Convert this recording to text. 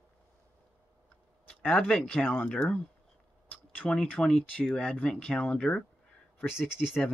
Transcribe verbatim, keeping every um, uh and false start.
Advent calendar, twenty twenty-two Advent calendar for sixty-seven.